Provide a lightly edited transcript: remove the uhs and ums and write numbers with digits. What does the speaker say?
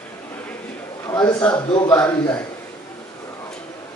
हमारे साथ दो बारी आए।